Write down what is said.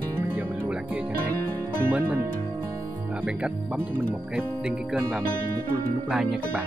Bây giờ mình lùi lại kia cho này. Thương mến mình bằng cách bấm cho mình một cái đăng ký kênh và một nút like nha các bạn.